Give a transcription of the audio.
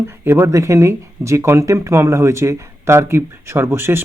এবার দেখে নিই যে কন্টেম্পট মামলা হয়েছে তার কি সর্বশেষ।